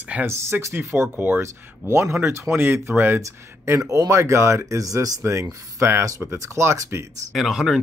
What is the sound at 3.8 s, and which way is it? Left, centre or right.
Speech, right.